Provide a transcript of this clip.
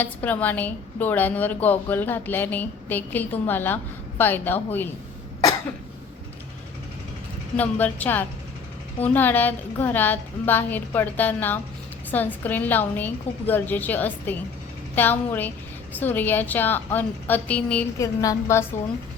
त्याचप्रमाणे डोळ्यांवर गॉगल घातल्याने देखील तुम्हाला फायदा होईल. नंबर 4, उन्हाळ्यात घरात बाहेर पडताना सनस्क्रीन लावणे खूप गरजेचे असते. त्यामुळे सूर्याच्या अतिनील किरणांपासून.